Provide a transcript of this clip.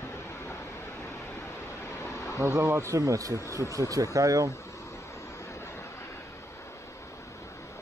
No zobaczymy, czy przeciekają.